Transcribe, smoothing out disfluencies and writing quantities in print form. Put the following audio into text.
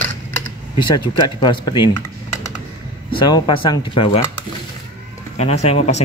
Bisa juga di bawah seperti ini. Saya mau pasang di bawah karena saya mau pasang.